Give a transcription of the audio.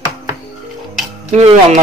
ഇനി നന്നായി.